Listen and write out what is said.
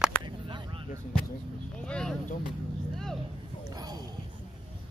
Guessing his name. He told me he was there.